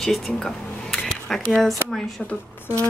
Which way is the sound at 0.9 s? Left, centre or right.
Centre.